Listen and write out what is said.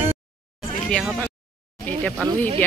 বিয়া ঘৰ এতিয়া পালোহি বিয়া।